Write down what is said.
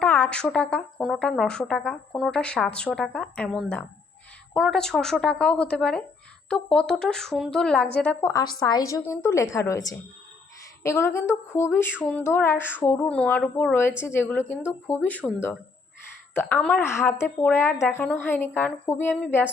800 টাকা, কোনোটা 900 টাকা, কোনোটা 700 টাকা, এমন দাম, কোনোটা 600 টাকাও হতে পারে। তো কতটা সুন্দর লাগছে দেখো, আর সাইজও কিন্তু লেখা রয়েছে। এগুলো কিন্তু খুবই সুন্দর আর সরু নোয়ার উপর রয়েছে, যেগুলো কিন্তু খুবই সুন্দর। তো আমার হাতে পরে আর দেখানো হয়নি, কারণ খুবই আমি ব্যস্ত।